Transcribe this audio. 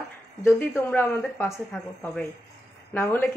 যদি তোমরা আমাদের পাশে থাকো তবেই, না হলে।